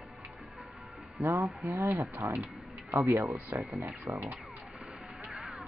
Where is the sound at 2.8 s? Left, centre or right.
Right.